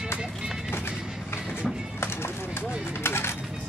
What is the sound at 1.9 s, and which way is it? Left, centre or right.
Music, left.